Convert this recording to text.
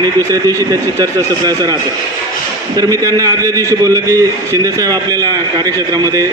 आणि दुसऱ्या दिवशी त्याची चर्चासत्र असं राहतं. तर मी त्यांना आदल्या दिवशी बोललो की शिंदेसाहेब, आपल्याला कार्यक्षेत्रामध्ये.